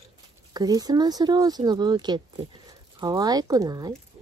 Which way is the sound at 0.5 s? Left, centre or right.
Centre.